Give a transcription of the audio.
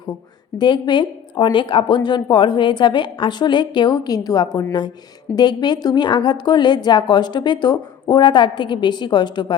দেখবে অনেক আপনজন পর হয়ে যাবে, আসলে কেউ কিন্তু আপন নয়। দেখবে তুমি আঘাত করলে যা কষ্ট পেত ওরা তার থেকে বেশি কষ্ট পাবে।